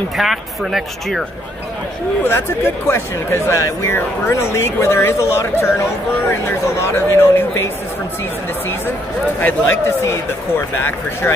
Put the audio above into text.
Intact for next year? Ooh, that's a good question, because we're in a league where there is a lot of turnover and there's a lot of, you know, new faces from season to season. I'd like to see the core back for sure.